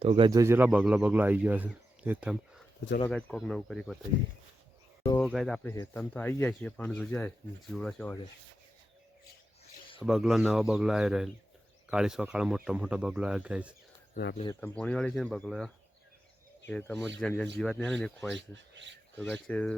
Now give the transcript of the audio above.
તો ગાઈસ, જો જેટલા બગલો બગલો આવી ગયો છે હેતમ. તો ચલો ગાઈસ, કોક નવું કરી બતાવીએ. તો ગાઈસ, આપણે હેતમ તો આવી ગયા છીએ, પણ જોજે જીવડો છે છે બગલો, નવો બગલો આવી રહેલ, કાળી સો કાળો મોટો મોટો બગલો આવ્યો ગાઈસ. અને આપણે હેતમ પોણી વાળી છે ને બગલો હેતમ જ્યાં જ્યાં જીવાત નહીં આવે ને એ ખોય છે. તો ગાઈસ.